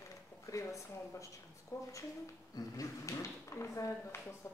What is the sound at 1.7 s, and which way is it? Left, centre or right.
Speech, left.